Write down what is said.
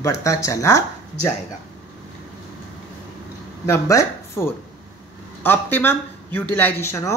बढ़ता चला जाएगा। Number 4, optimum utilization।